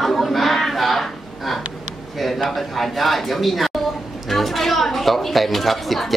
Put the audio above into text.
ขอบคุณมากครับอ่ะเชิญรับประทานได้ เดี๋ยวมีน้ำ โต๊ะเต็มครับ